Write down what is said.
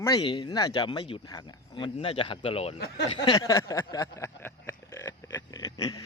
ไม่น่าจะไม่หยุดหักอ่ะมันน่าจะหักตลอดเลย